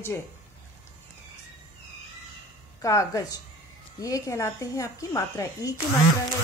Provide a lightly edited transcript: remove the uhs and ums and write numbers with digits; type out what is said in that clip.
ज, कागज, ये कहलाते हैं आपकी मात्रा। ई की मात्रा है।